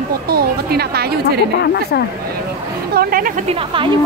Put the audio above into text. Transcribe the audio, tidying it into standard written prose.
Foto wedi nak payu jarene. Panas ah. Lontene wedi nak payu.